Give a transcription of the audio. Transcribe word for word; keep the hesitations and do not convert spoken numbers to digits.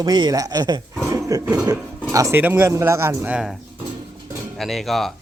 พี่แหละเออ เอาสีน้ำเงินก็แล้วกันอ่า อันนี้ก็